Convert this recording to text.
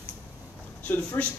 So the first